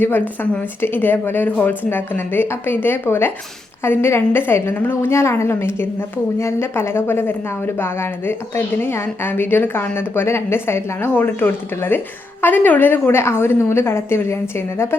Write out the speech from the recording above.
പോലത്തെ സംഭവം വെച്ചിട്ട് ഇതേപോലെ ഒരു ഹോൾസ് ഉണ്ടാക്കുന്നുണ്ട്. അപ്പോൾ ഇതേപോലെ അതിന്റെ രണ്ട് സൈഡിലും നമ്മൾ ഊഞ്ഞാലാണല്ലോ മേയ്ക്കുന്നത്. അപ്പോൾ ഊഞ്ഞാലിന്റെ പലക പോലെ വരുന്ന ആ ഒരു ഭാഗമാണിത്. അപ്പോൾ ഇതിന് ഞാൻ വീഡിയോയിൽ കാണുന്നത് പോലെ രണ്ട് സൈഡിലാണ് ഹോളിട്ട് കൊടുത്തിട്ടുള്ളത്. അതിന്റെ ഉള്ളിൽ കൂടെ ആ ഒരു നൂല് കടത്തി വിടുകയാണ് ചെയ്യുന്നത്. അപ്പോൾ